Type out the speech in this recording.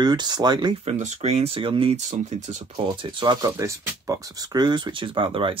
Slightly from the screen, so you'll need something to support it. So I've got this box of screws, which is about the right